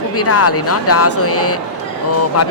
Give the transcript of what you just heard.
ပေးထားတာလေနော်ဒါဆိုရင်ဟိုဘာ